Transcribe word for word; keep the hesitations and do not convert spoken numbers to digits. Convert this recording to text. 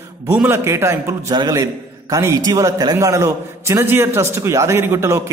భూముల కేటాయింపులు జరగలేదు. కానీ ఇటీవల తెలంగాణలో చినజీయర్ ట్రస్టుకు యాదగిరిగుట్టలో